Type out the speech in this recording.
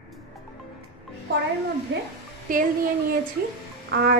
কড়াইয়ের মধ্যে তেল নিয়ে নিয়েছি, আর